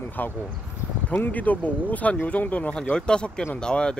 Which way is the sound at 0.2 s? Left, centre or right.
Left.